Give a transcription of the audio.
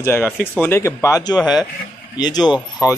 जाएगा। फिक्स होने के बाद जो है ये जो हाउसिंग।